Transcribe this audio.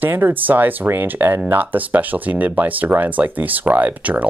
Standard size range and not the specialty Nibmeister grinds like the Scribe Journal.